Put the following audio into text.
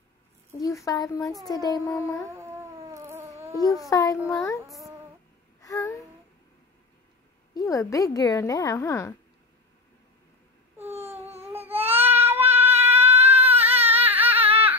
You 5 months today, Mama? You 5 months? Huh? You a big girl now, huh?